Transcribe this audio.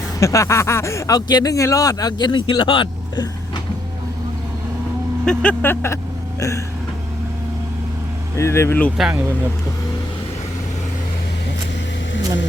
เอาเกียร์หนึ่งให้รอด เอาเกียร์หนึ่งให้รอด นี่ได้ไปลูบทางให้เพิ่นครับ มัน